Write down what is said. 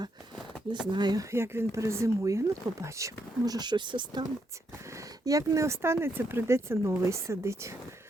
Не знаю, як він перезимує. Ну, побачимо. Може, щось останеться. Як не останеться, прийдеться новий садити.